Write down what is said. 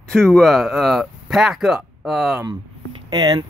To pack up. And